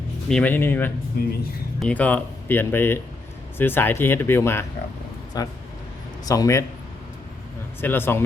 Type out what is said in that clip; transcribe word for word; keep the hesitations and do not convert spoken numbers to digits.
มีไหมที่นี่มีไหม ไม่มี นี้ก็เปลี่ยนไปซื้อสายที่ เอช ดับเบิลยู มา ครับ สัก สอง เมตร เส้นละ สอง